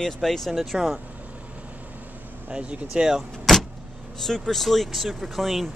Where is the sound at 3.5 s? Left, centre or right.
Centre.